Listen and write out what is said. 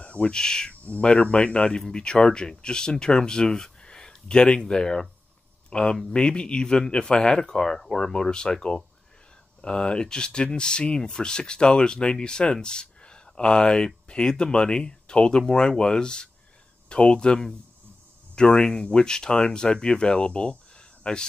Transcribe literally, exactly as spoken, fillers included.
which might or might not even be charging, just in terms of getting there. Um, maybe even if I had a car or a motorcycle. Uh, it just didn't seem for six dollars and ninety cents. I paid the money, told them where I was, told them during which times I'd be available. I